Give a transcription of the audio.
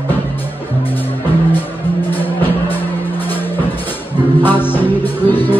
I see the crystal.